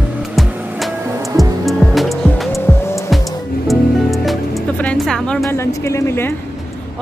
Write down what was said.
तो friends, Sam और मैं लंच के लिए मिले हैं।